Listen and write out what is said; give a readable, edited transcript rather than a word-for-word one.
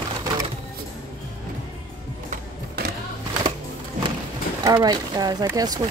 All right, guys, I guess we're